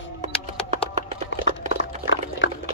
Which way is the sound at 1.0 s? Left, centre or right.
Right.